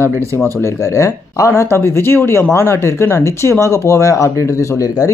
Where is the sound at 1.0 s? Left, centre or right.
Left.